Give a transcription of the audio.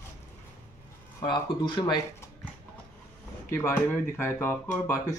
और आपको दूसरे माइक के बारे में भी दिखा देता हूँ आपको, और बाकी।